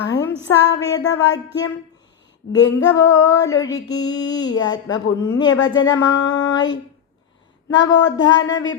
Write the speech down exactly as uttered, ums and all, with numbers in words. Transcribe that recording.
അഹിംസാവേദവാക്യം ഗംഗ പോലൊഴുകി ആത്മപുണ്യവചനമായി. നവോത്ഥാന.